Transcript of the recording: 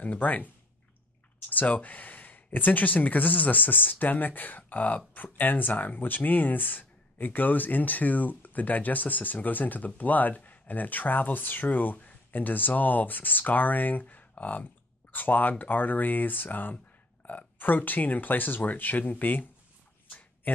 in the brain. So it's interesting because this is a systemic enzyme, which means it goes into the digestive system, goes into the blood, and it travels through and dissolves scarring, clogged arteries, protein in places where it shouldn't be. And